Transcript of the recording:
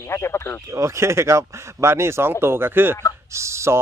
ให้เจ้าบ่ถือ โอเคครับ บาดนี้สองตัวก็คือ